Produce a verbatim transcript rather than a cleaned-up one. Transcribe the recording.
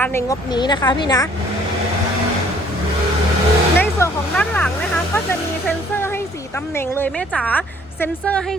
ในงบนี้นะคะพี่นะ ในส่วนของด้านหลังนะคะ ก็จะมีเซ็นเซอร์ให้สี่ตำแหน่งเลยแม่จ๋าเซ็นเซอร์ให้